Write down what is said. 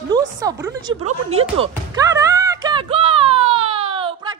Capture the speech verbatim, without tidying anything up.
Nossa, o Bruno driblou bonito. Caraca, gol! Pra